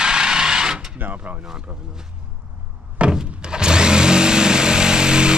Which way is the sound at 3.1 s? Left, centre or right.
Right.